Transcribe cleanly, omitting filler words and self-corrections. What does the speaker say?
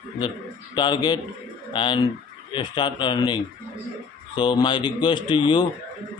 the target and start earning. So my request to you,